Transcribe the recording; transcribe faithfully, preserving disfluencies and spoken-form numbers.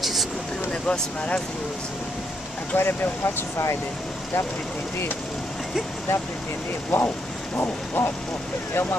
Descobri um negócio maravilhoso. Agora é meu Rottweiler. Dá para entender? Dá para entender? Uau, uau, uau, uau. É uma